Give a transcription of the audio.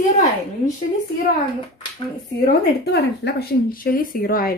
Zero ആയിരുന്നു. Initially zero ആയിരുന്നു, zero എന്ന് എടുത്തു പറഞ്ഞിട്ടില്ല, പക്ഷെ ഇനിഷ്യലി സീറോ ആയിരുന്നു.